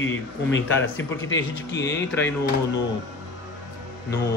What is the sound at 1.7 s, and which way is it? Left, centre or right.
Speech, left.